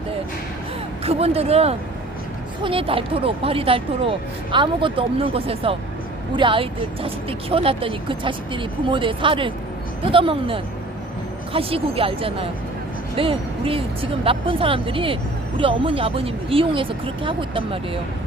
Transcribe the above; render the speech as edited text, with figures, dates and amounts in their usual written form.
네. 그분들은 손이 닳도록 발이 닳도록 아무것도 없는 곳에서 우리 아이들 자식들 키워놨더니 그 자식들이 부모들의 살을 뜯어먹는 가시고기 알잖아요. 네, 우리 지금 나쁜 사람들이 우리 어머니 아버님 이용해서 그렇게 하고 있단 말이에요.